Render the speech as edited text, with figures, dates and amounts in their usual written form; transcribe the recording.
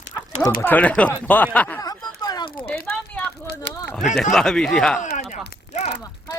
뭐 전에 봐. 한 번만 하고. 내 맘이야 그거는. 어, 내 맘이야. 아니야. 야.